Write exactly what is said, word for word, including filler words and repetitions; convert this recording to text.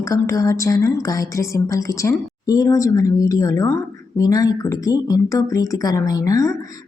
Welcome to our channel Gayatri Simple Kitchen. ఈరోజు మన వీడియోలో వినాయకుడికి ఎంతో ప్రీతికరమైన.